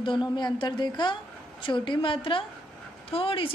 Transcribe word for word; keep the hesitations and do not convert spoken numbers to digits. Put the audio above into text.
दोनों में अंतर देखा, छोटी मात्रा थोड़ी सी।